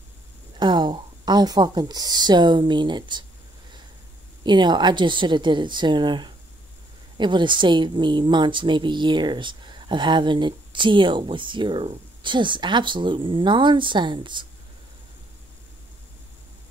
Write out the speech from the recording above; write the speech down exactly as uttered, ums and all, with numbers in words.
Oh, I fucking so mean it. You know, I just should have did it sooner. It would have saved me months, maybe years, of having to deal with your just absolute nonsense.